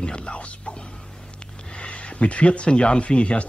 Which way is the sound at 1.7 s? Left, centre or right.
Left.